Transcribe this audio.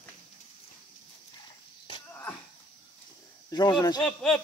João, Up, up, up.